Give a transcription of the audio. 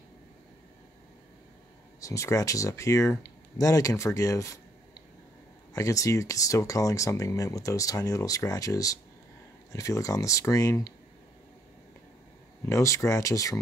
Some scratches up here. That I can forgive. I can see you still calling something mint with those tiny little scratches. And if you look on the screen, no scratches from